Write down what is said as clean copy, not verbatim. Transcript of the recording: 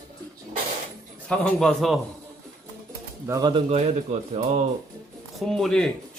상황 봐서 나가던가 해야 될 것 같아요. 콧물이.